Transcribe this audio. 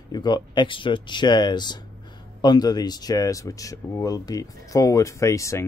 You've got extra chairs under these chairs which will be forward facing.